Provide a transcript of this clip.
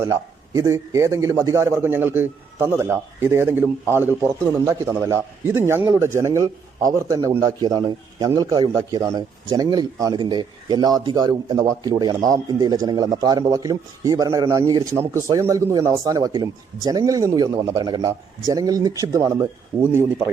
ഇത് ഏതെങ്കിലും അധികാരവർഗം ഞങ്ങൾക്ക് തന്നതല്ല. ഇത് ഏതെങ്കിലും ആളുകൾ പുറത്തുനിന്ന് ഉണ്ടാക്കി തന്നതല്ല. ഇത് ഞങ്ങളുടെ ജനങ്ങൾ അവർ തന്നെ ഉണ്ടാക്കിയതാണ്, ഞങ്ങൾക്കായി ഉണ്ടാക്കിയതാണ്. ജനങ്ങളിൽ ആണ് ഇതിന്റെ എല്ലാ അധികാരവും എന്ന വാക്കിലൂടെയാണ് നാം ഇന്ത്യയിലെ ജനങ്ങൾ എന്ന പ്രാരംഭ വാക്കിലും ഈ ഭരണഘടന അംഗീകരിച്ച് നമുക്ക് സ്വയം നൽകുന്നു എന്ന അവസാന വാക്കിലും ജനങ്ങളിൽ നിന്ന് ഉയർന്നു വന്ന ഭരണഘടന ജനങ്ങളിൽ നിക്ഷിപ്തമാണെന്ന് ഊന്നി ഊന്നി പറയുന്നു.